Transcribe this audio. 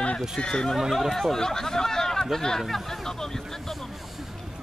Gościu, który normalnie gra w polu. Dobrze broni.